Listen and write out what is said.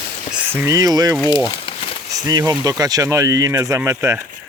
Сміливо. Снігом до качана її не замете.